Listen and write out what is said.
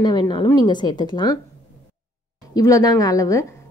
வேணாலும் நீங்கள் சேர்த்துக்கலாம். இவ்வளோதாங்க அளவு.